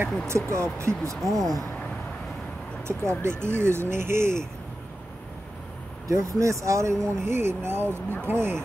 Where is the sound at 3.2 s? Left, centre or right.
Right.